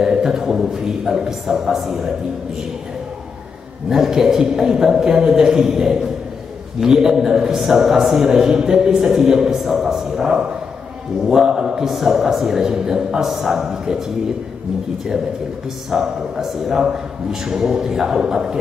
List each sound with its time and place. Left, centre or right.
0.0 s a man's voice: centre
3.9 s a man's voice: centre
15.9 s a man's voice: centre